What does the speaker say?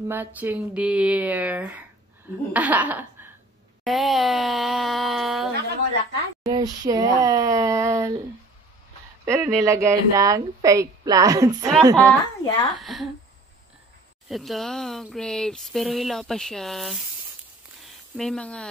Matching deer. Shell. Shell. Pero nilagay ng fake plants. Yeah. Ito, grapes. Pero hilaw pa siya. May mga